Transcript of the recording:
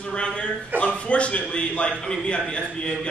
Around here. Unfortunately, like, I mean, we have the SBA, we